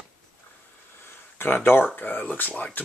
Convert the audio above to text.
Kind of dark, looks like to